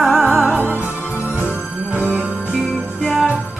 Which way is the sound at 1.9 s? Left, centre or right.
Right.